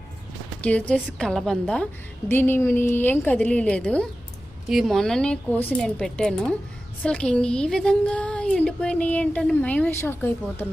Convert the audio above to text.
ఇది వచ్చేసి కలబంద. దీన్ని ఏం కదిలీలేదు. ఇది మొన్ననే కోసి నేను పెట్టాను. అసలు ఈ విధంగా ఎండిపోయినాయి ఏంటని మేమే షాక్ అయిపోతున్నాం.